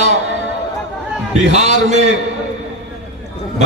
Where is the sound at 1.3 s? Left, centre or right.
Right.